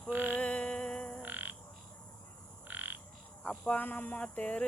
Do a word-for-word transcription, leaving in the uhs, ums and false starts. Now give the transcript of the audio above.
அப்பா நம்ம தெரு.